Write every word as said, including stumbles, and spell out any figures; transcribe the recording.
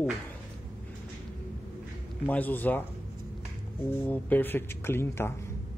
Mais usar o Perfect Clean, tá?